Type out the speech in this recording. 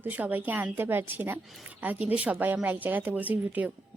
সবাইকে আনতে পারছি না, কিন্তু সবাই আমরা এক জায়গাতে বসে ভিডিও।